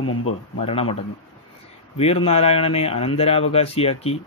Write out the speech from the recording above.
മുമ്പ് മരണമടഞ്ഞു. വീർനാരായണനെ അനന്തരാവകാശിയാക്കി.